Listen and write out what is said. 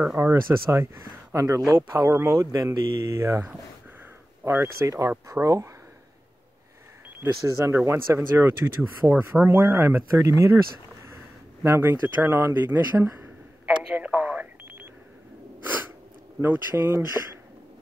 RSSI under low power mode than the RX8R Pro. This is under 170224 firmware. I'm at 30 meters. Now I'm going to turn on the ignition. Engine on. No change.